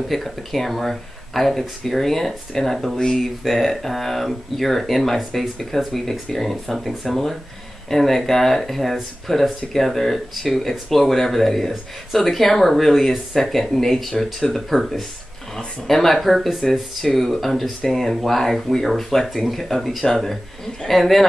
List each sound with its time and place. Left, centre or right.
0.1 s speech: centre
3.0 s speech: centre